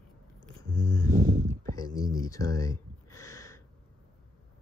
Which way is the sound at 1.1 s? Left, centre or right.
Right.